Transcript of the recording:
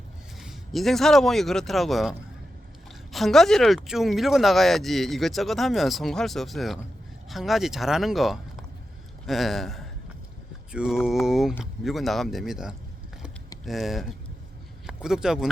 인생 살아보니 그렇더라고요. 한 가지를 쭉 밀고 나가야지 이것저것 하면 성공할 수 없어요. 한 가지 잘하는 거, 예, 쭉 밀고 나가면 됩니다. 예, 구독자분.